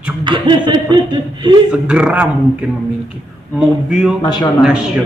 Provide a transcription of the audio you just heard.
Juga seperti itu, segera mungkin memiliki mobil nasional.